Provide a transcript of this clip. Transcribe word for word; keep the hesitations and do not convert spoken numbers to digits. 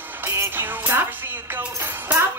Did you Stop. ever see a goat? Stop.